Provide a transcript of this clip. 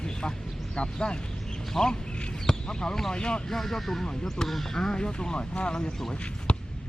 ไปกลับได้พร้อม พับขาลงหน่อยย่อตัวลงหน่อยย่อตัวลงย่อตัวหน่อยถ้าเราจะสวย